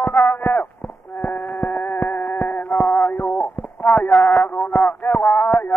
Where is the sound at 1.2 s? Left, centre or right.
Left.